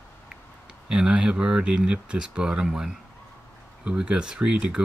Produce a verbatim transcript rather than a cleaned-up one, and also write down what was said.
And I have already nipped this bottom one. But we got three to go.